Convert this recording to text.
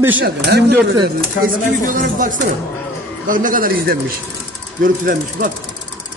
5 24'te. Eski videolara bir baksana. Bak ne kadar izlenmiş. Görüntülenmiş. Bak.